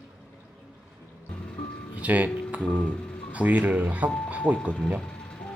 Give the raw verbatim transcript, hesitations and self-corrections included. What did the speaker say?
이제 그 브이를 하, 하고 있거든요.